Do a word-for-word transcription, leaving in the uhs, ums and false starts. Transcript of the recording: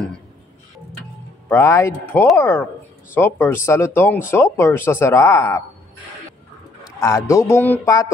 Fried pork, super sa lutong, super sa sarap. Adobong pato.